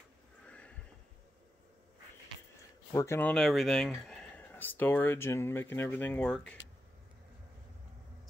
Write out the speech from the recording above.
Working on everything, storage and making everything work.